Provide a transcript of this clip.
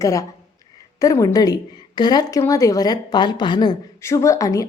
करा. तर मंडळी, घरात किंवा देवाऱ्यात पाल पाहणं शुभ आणि